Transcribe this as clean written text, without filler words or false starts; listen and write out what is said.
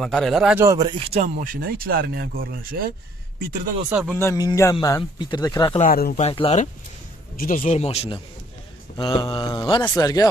Qaranglar, ajoyib bir ixcham mashina, ichlarini ham ko'rinishi. Piterda do'stlar bundan minganman. Piterda kira qilardim u paytlari. Juda zo'r mashina. Mana sizlarga.